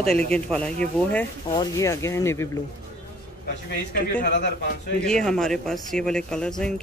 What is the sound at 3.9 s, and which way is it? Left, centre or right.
Speech, left.